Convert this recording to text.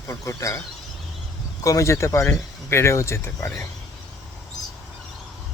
সম্পর্কটা কমে যেতে পারে, বেড়েও যেতে পারে।